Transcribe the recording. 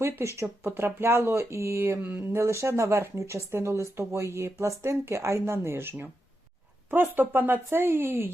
Щоб потрапляло і не лише на верхню частину листової пластинки, а й на нижню. Просто панацеєю.